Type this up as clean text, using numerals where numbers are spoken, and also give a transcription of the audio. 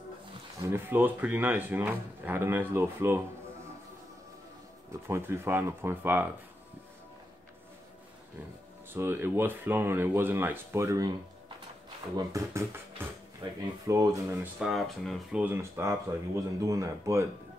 I mean, it flows pretty nice, you know. It had a nice little flow. The 0.35 and the 0.5. And so it was flowing. It wasn't like sputtering. It went like it flows and then it stops and then it flows and it stops. Like it wasn't doing that. But